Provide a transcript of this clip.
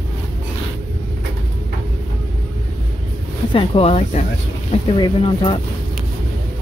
That's kind of cool. I like that. Nice one. Like the raven on top.